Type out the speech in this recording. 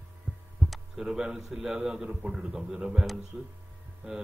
Zero balance ഇല്ലാതെ നമുക്ക് report എടുക്കാം. Zero balance.